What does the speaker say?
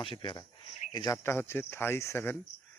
মাসি পেয়ারা। এই জাতটা হচ্ছে থাই 7।